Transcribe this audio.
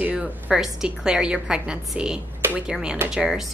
To first declare your pregnancy with your manager.